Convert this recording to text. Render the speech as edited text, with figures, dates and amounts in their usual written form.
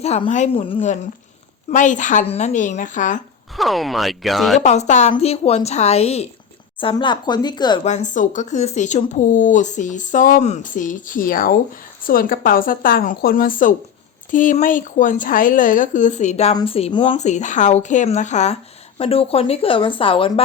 ทำให้หมุนเงิน ไม่ทันนั่นเองนะคะ Oh my god. สีกระเป๋าสตางค์ที่ควรใช้ สำหรับคนที่เกิดวันศุกร์ก็คือสีชมพู สีส้ม สีเขียว ส่วนกระเป๋าสตางค์ของคนวันศุกร์ที่ไม่ควรใช้เลยก็คือสีดำสีม่วง สีเทาเข้มนะคะ มาดูคนที่เกิดวันเสาร์กันบ้าง